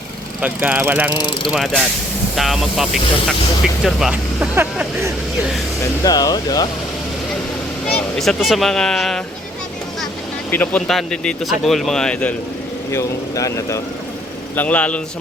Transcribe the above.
Pagka walang dumadaan, saka magpa-picture, takbo picture ba? Ganda oh, di ba? Oh, isa to sa mga pinupuntahan din dito sa Bohol, mga idol, yung daan na to. Lang lalo na sa